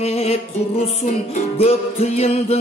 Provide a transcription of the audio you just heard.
Курусун көк тыйындын.